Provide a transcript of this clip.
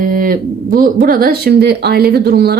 Burada şimdi ailevi durumlara